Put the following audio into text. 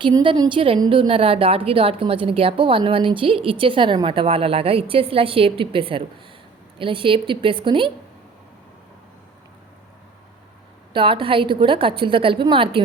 కింద నుంచి 2.5 డాట్కి డాట్కి మధ్యన గ్యాప్ 1 1 ఇంచి ఇచ్చేసారనమాట. వాళ్ళలాగా ఇచ్చేసి ఇలా షేప్ తిప్పేశారు. ఇలా షేప్ తిప్పేసుకుని డాట్ హైట్ కూడా ఖర్చులతో కలిపి మార్కింగ్.